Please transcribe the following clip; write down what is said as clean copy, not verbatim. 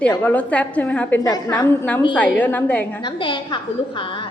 ตี๋ยวก็รสแซ่บใช่ไหมคะ เป็นแบบ ใช่ค่ะ น้ำใสหรือน้ำแดงคะ น้ำแดงค่ะคุณลูกค้า